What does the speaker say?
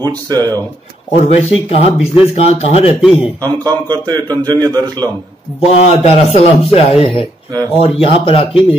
भुज से आया हूँ। और वैसे कहाँ बिजनेस, कहाँ कहाँ रहते हैं? हम काम करते हैं तंजानिया दार एस सलाम। वाह, दार एस सलाम से आए हैं। और यहाँ पर आके मेरे।